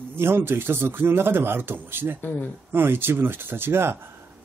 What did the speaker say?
日本という一つの国の中でもあると思うしね。うん、一部の人たちが。